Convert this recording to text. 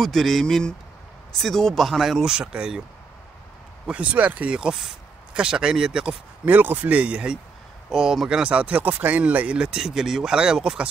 Dareemin siduu u baahanaa inuu u shaqeeyo. Wuxuu isu arkayay qof ka shaqaynaya, dee qof meel qof leeyahay oo ma garanaysaa tay qofka in la tixgeliyo. Waxaa laga yaaba qofkaas.